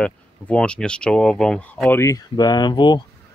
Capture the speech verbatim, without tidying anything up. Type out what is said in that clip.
włącznie z czołową Ori B M W.